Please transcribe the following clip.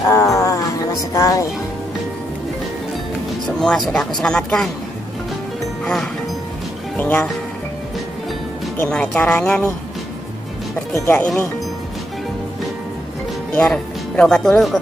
Ah, lama sekali. Semua sudah aku selamatkan. Ah, tinggal gimana caranya nih bertiga ini biar berobat dulu ke.